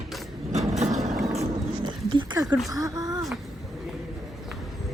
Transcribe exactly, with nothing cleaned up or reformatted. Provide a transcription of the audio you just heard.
ดีค่ะคุณพ่อ